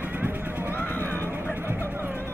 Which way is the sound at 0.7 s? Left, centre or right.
Left.